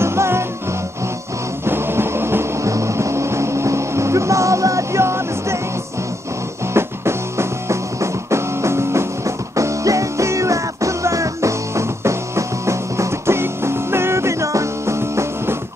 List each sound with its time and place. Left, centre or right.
0.0 s music: right
1.7 s music: right
2.6 s vehicle: right
6.7 s music: right
9.6 s music: right